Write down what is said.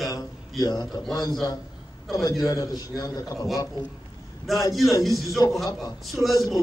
Pia hata Mwanza na majirani hata Shinyanga kama wapo. Na ajira hizi zilizoko hapa sio lazima.